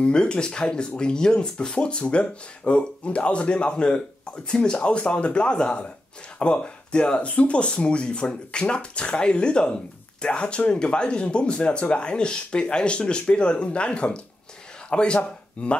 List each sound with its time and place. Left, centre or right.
0.0 s speech: left